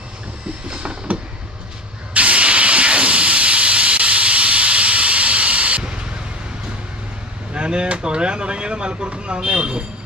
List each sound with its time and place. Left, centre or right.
1.1 s vehicle: right
2.1 s hiss: right
7.5 s a sound: right
9.4 s speech: right